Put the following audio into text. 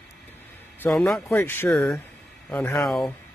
So I'm not quite sure on how